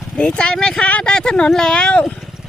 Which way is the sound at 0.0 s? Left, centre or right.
Centre.